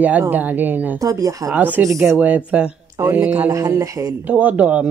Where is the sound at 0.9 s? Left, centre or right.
Right.